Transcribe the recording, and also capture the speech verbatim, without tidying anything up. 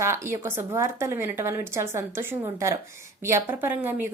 ఈ యొక్క శుభవార్తలు వినటం వల్ల మీరు చాలా సంతోషంగా ఉంటారు. వ్యాపారపరంగా మీకు.